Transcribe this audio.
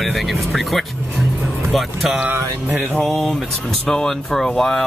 Anything, it was pretty quick. But I'm headed home. It's been snowing for a while.